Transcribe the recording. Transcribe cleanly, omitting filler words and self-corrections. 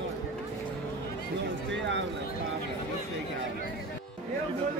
No, usted habla, yo sé que habla.